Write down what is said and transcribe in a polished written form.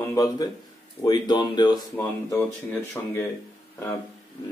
বাজবে। ওই দ্বন্দ্বে ওসমান জগৎ সিংহের সঙ্গে।